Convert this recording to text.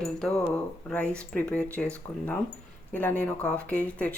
తో rice prepare చేసుకుందాం. ఇలా నేను ఒక హాఫ్ కేజీ.